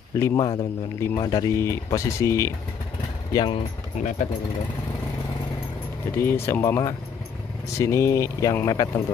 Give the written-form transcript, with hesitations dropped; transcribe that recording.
5 teman-teman, 5 dari posisi yang mepet ya teman-teman. Jadi seumpama sini yang mepet teman-teman.